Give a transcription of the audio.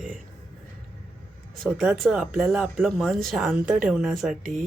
स्वतःचं आपल्याला आपलं मन शांत ठेवण्यासाठी.